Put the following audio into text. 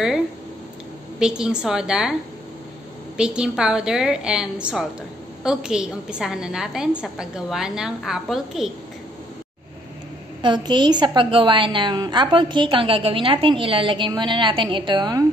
Baking soda, baking powder, and salt. Okay, umpisahan na natin sa paggawa ng apple cake. Okay, sa paggawa ng apple cake, ang gagawin natin, ilalagay muna natin itong